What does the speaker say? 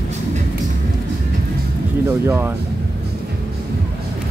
Chino Yard.